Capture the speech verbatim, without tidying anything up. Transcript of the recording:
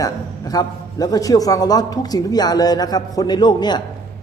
นะครับ แล้วก็เชื่อฟังอัลลอฮ์ทุกสิ่งทุกอย่างเลยนะครับ คนในโลกเนี่ย